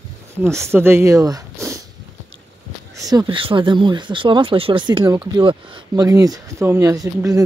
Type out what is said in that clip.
Нас доело. Все, пришла домой. Зашла, масло еще растительного купила, магнит. То у меня сегодня блины.